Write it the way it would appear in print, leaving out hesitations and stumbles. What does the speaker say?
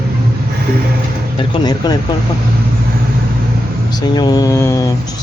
Aircon, aircon, aircon, aircon. Sa inyong.